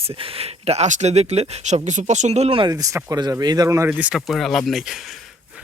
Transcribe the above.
এটা আসলে দেখলে সব কিছু পছন্দ হলে ওনারে ডিস্টার্ব করা যাবে, এই ওনারে ডিস্টার্ব করে লাভ নেই।